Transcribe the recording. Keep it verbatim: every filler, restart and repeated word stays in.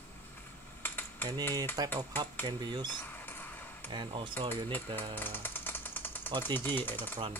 Any type of hub can be used, and also you need the O T G at the front.